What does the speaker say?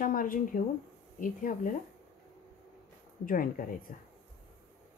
Margin घेऊन इथे आपल्याला जॉईन करायचं.